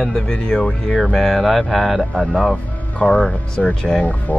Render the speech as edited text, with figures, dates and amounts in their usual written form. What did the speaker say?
End the video here, man. I've had enough car searching for